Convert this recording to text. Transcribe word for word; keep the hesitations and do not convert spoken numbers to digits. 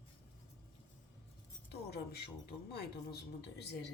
Doğramış olduğum maydanozumu da üzerine.